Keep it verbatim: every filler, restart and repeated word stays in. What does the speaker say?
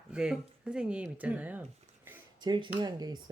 네, 선생님 있잖아요. 제일 중요한 게 있어요.